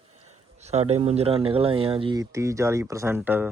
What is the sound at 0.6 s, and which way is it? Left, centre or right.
Speech, centre.